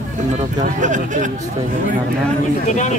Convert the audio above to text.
Temir aka 100 нормальный.